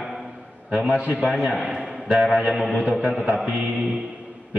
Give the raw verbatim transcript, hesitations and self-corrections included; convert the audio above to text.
Masih banyak daerah yang membutuhkan, tetapi.